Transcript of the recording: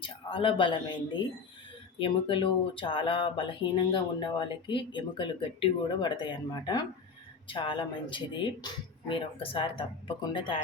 చాలా బలమైంది. ఎముకలు చాలా బలహీనంగా ఉన్న వాళ్ళకి ఎముకలు గట్టి కూడా పడతాయి అన్నమాట. చాలా మంచిది. మీరు ఒక్కసారి తప్పకుండా తయారు.